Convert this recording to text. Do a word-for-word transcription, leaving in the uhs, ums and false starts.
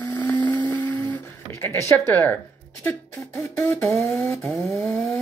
Just get the shifter there.